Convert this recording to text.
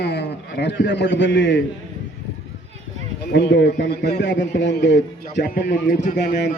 ರಾಷ್ಟ್ರೀಯ ಮಟ್ಟದಲ್ಲಿ ಒಂದು ತನ್ನ ತಂದೆ ಆದಂತ ಒಂದು ಛಾಪನ್ನು ಮೂಡಿಸಿದ್ದಾನೆ.